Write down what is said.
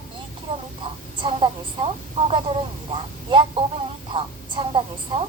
2km 전방에서 고가도로입니다. 약 500m 전방에서.